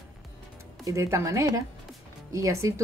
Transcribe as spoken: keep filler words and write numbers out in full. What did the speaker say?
Y de esta manera. Y así tú.